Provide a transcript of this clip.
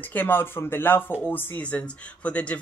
Came out from the Love for All Seasons for the